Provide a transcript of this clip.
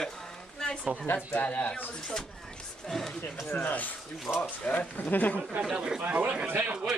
Nice. That's badass. You almost killed Max, but Yeah, that's nice. You lost, guy. Hey, wait.